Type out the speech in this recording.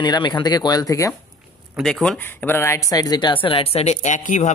নিলাম এখান থেকে কয়েল থেকে। দেখুন এবার রাইট সাইড যেটা আছে, রাইট সাইডে একইভাবে।